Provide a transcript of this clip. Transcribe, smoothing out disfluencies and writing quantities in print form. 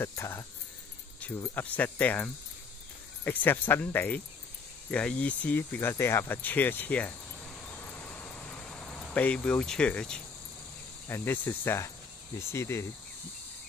To upset them, except Sunday. Yeah, easy because they have a church here, Bayview Church, and this is you see the.